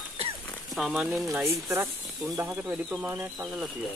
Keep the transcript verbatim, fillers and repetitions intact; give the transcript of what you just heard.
සාමාන්‍යයෙන් නයි විතරක් තුන්දහකට වැඩි ප්‍රමාණයක් අල්ලලා තියෙනවා.